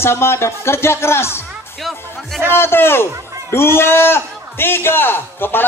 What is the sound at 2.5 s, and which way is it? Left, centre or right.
A man's voice, left.